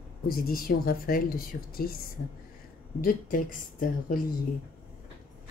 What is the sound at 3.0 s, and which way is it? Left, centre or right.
Speech, left.